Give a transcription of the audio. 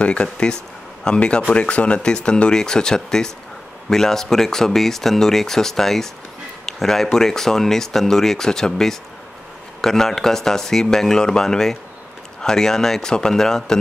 131, Ambikapur 129, tandoori 136, Bilaspur 120, tandoori 127, Raipur 119, tandoori 126, Karnataka 87, Bangalore 92, Haryana 115।